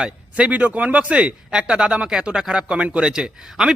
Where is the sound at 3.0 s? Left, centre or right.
Centre.